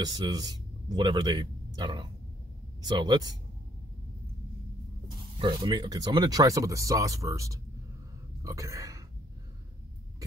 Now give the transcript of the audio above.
This is whatever they, I don't know. So let's, all right, let me, okay, so I'm going to try some of the sauce first. Okay.